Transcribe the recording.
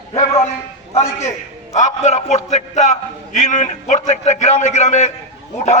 ফেব্রুয়ারি তারিখে আপনারা প্রত্যেকটা ইউনিয়ন, প্রত্যেকটা গ্রামে গ্রামে উঠান।